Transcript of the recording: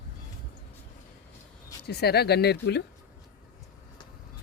చూసారా గన్నేరు పూలు?